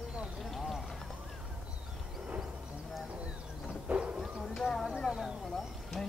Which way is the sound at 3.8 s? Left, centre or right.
Right.